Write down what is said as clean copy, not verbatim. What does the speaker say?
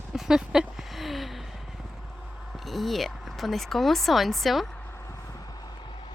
І по низькому сонцю.